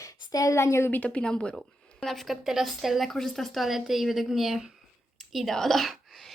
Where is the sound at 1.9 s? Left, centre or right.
Centre.